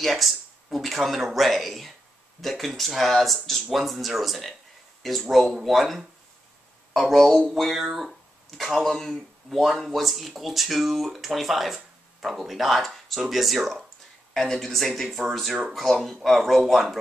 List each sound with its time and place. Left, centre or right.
0.0 s speech: centre
7.4 s speech: centre
14.3 s speech: centre